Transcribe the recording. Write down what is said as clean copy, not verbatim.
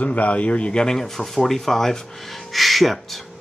in value. You're getting it for $45 shipped.